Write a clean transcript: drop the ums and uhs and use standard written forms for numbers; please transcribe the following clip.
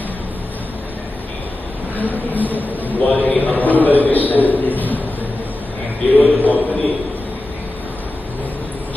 వారికి హక్కులు కల్పిస్తూ ఈరోజు పంపిణీ.